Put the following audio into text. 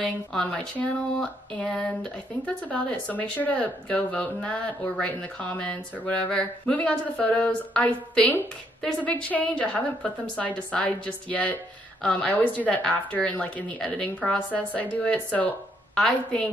On my channel, and I think that's about it. So make sure to go vote in that or write in the comments or whatever. Moving on to the photos, I think there's a big change. I haven't put them side to side just yet. I always do that after and like in the editing process I do it. So I think